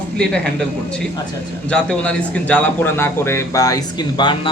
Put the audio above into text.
এটা হ্যান্ডেল করছি, আচ্ছা আচ্ছা, যাতে ওনার স্কিন জ্বালা পোড়া না করে বা স্কিন বার্ন না।